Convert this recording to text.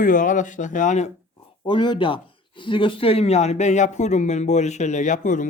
Arkadaşlar yani oluyor da size göstereyim yani ben yapıyorum, ben böyle şeyler yapıyorum.